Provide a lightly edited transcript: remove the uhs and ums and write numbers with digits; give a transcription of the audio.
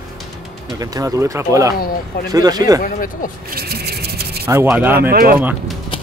Mira, que tiene tu letra pola. Sigue, sigue. Ay, guadame, toma.